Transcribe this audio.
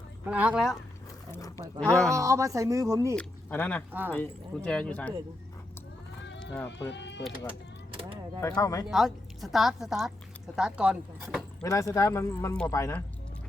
มันอาร์คแล้ว เดี๋ยว เอามาใส่มือผมนี่ อันนั้นนะไอ้กุญแจอยู่ไหน เปิด เปิดก่อน ไฟเข้าไหม เอาสตาร์ท สตาร์ท สตาร์ทก่อน เวลาสตาร์ทมันบ่ไปนะ